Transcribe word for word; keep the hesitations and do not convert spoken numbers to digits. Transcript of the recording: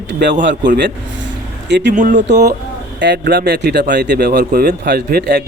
ব্যবহার করবেন। এটি মূলত এক গ্রাম এক লিটার পানিতে ব্যবহার করবেন। ফার্স্ট ভেট এক।